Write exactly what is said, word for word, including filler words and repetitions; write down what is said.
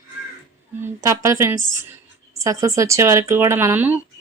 తప్పదు friends, success వచ్చే వరకు కూడా మనము.